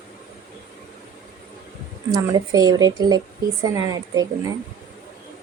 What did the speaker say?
നമ്മുടെ favourite leg piece തന്നെയാണ് എടുത്തേക്കുന്നത്.